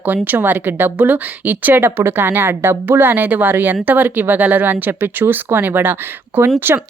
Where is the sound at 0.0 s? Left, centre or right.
Right.